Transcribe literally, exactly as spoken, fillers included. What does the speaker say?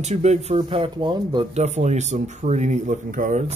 Too big for pack one, but definitely some pretty neat looking cards.